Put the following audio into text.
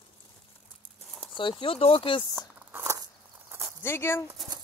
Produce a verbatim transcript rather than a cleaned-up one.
So if your dog is digging.